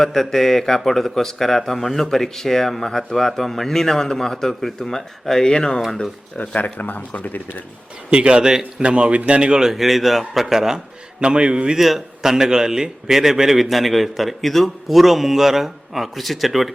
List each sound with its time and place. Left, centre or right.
0.0 s speech: centre
6.7 s speech: left
8.1 s a man's voice: right
9.7 s a man's voice: centre
11.2 s a man's voice: right
11.8 s a man's voice: centre